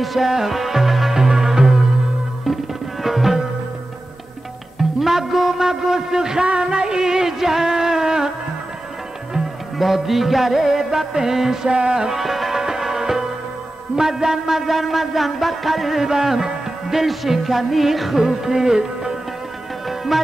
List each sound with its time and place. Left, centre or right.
0.0 s music: centre
2.4 s tabla: centre
4.7 s music: centre
6.4 s music: right; by 8.3 s centre
9.9 s music: centre; by 12.2 s right
12.2 s music: centre
14.7 s music: centre
16.0 s music: centre
18.2 s music: centre
20.1 s music: centre